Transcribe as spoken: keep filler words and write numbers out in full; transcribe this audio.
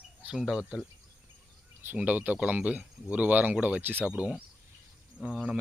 சுண்டை வத்தல், சுண்டை வத்த குழம்பு ஒரு வாரம் கூட வச்சு சாப்பிடுவோம். நம்ம.